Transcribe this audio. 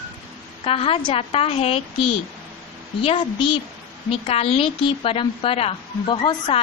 कहा जाता है कि यह दीप निकालने की परंपरा बहुत साल।